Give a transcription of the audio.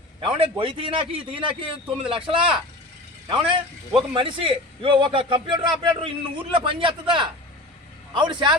ఏమంటే గొయ్యి తీనాకి తీనాకి 9 లక్షలా? ఏమంటే ఒక మనిషి, ఒక కంప్యూటర్ ఆపరేటర్ ఇన్ని ఊర్లో పని చేస్తుందా? ఆవిడ?